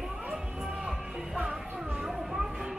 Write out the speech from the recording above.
สาขาอยู่ใต้